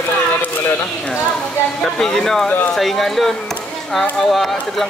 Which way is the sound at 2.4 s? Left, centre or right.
Left.